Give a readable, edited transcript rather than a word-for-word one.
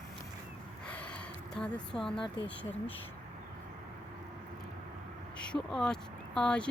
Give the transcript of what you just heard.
Taze soğanlar da yeşermiş. Şu ağacın.